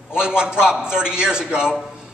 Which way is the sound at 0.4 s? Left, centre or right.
Centre.